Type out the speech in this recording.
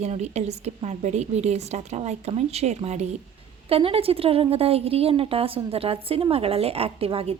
ನೋಡಿ, ಎಲ್ಲೂ ಸ್ಕಿಪ್ ಮಾಡಬೇಡಿ. ವಿಡಿಯೋ ಇಷ್ಟ ಆದರೆ like, comment, share ಮಾಡಿ. ಕನ್ನಡ ಚಿತ್ರರಂಗದ ಹಿರಿಯ ನಟ ಸುಂದರ್ರಾಜ್ ಸಿನಿಮಾಗಳಲ್ಲಿ ಆಕ್ಟಿವ್ ಆಗಿದ್ದಾರೆ.